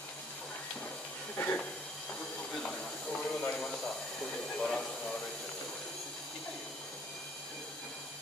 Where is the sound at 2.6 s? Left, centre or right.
Centre.